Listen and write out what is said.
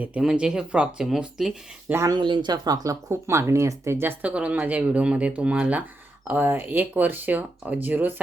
घेते. म्हणजे हे फ्रॉकचे मोस्टली लहान मुलींच्या फ्रॉकला खूप मागणी असते. जास्त करून माझ्या व्हिडिओमध्ये तुम्हाला 1 वर्ष 0.